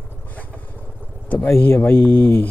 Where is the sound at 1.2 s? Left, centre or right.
Left.